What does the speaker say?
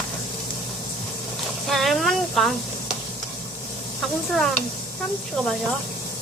할머니까 닭국수랑 참치가 맛이야.